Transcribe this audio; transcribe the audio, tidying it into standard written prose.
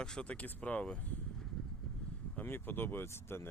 Так що такі справи. А мені подобається Тенере.